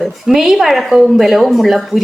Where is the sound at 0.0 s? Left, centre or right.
Centre.